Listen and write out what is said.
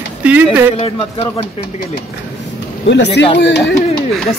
तीन थे। एस्केलेट मत करो कंटेंट के लिए। लस्सी।